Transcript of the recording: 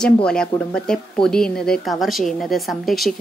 പോലെ ആ കുടുംബത്തെ പൊതിയുന്നത്, കവർ ചെയ്യുന്നത്, സംരക്ഷിക്കുന്നത്.